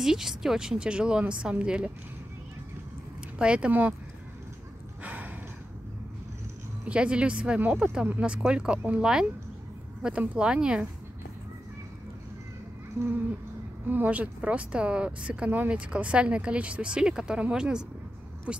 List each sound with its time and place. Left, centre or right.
0.0 s a woman's voice: centre
3.3 s a woman's voice: centre
5.0 s a sound: right
6.9 s a woman's voice: centre
13.8 s a woman's voice: right